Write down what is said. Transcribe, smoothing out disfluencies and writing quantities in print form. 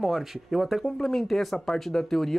Morte. Eu até complementei essa parte da teoria.